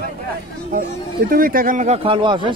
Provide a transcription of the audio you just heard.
Etu bi tai khan laga kha lua ase.